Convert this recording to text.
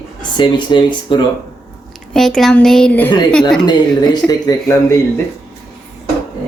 Semix Memix Pro. Reklam değildir. Reklam değildir. Hashtag reklam değildir.